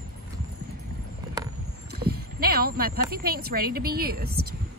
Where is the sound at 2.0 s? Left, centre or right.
Right.